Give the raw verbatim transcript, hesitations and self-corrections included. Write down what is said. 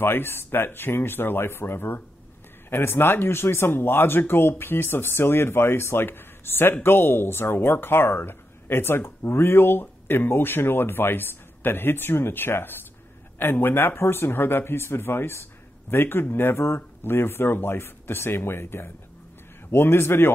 Advice that changed their life forever? And it's not usually some logical piece of silly advice like set goals or work hard. It's like real emotional advice that hits you in the chest. And when that person heard that piece of advice, they could never live their life the same way again. Well, in this video,